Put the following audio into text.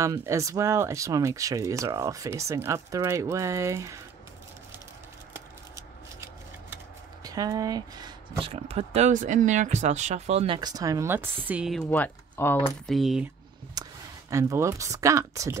As well, I just want to make sure these are all facing up the right way. Okay, so I'm just going to put those in there because I'll shuffle next time. And let's see what all of the envelopes got today.